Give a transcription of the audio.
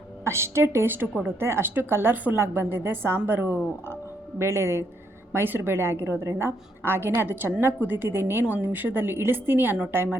ಅಷ್ಟೇ ಟೇಸ್ಟು ಕೊಡುತ್ತೆ. ಅಷ್ಟು ಕಲರ್ಫುಲ್ಲಾಗಿ ಬಂದಿದೆ ಸಾಂಬಾರು. ಬೇಳೆ ಮೈಸೂರು ಬೇಳೆ ಆಗಿರೋದ್ರಿಂದ. ಹಾಗೆಯೇ ಅದು ಚೆನ್ನಾಗಿ ಕುದೀತಿದೆ. ಇನ್ನೇನು ಒಂದು ನಿಮಿಷದಲ್ಲಿ ಇಳಿಸ್ತೀನಿ ಅನ್ನೋ ಟೈಮಲ್ಲಿ.